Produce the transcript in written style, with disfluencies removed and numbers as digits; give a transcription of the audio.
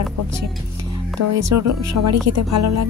করছি। তো এঁচোড় সবারই খেতে ভালো লাগে।